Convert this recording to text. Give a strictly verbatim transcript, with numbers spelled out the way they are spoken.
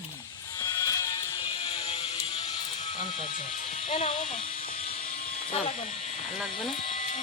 পঞ্চাশ। চল, আর লাগবে না।